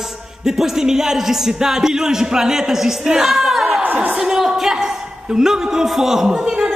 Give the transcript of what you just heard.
Depois tem milhares de cidades, bilhões de planetas, de estrelas, galáxias. Você me enlouquece! Eu não me conformo. Não tem nada.